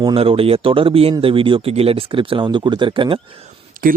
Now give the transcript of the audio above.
ஓனருடைய தொடர்பு எண் இந்த வீடியோக்கு கீழே டிஸ்கிரிப்ஷனில் வந்து கொடுத்துருக்காங்க.